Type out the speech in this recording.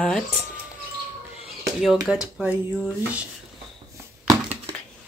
Yogurt per usual.